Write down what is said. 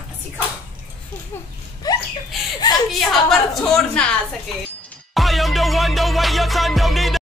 सिखाओ ताकि यहाँ पर चोर ना आ सके।